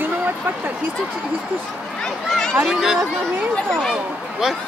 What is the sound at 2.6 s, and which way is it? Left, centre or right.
Speech, centre.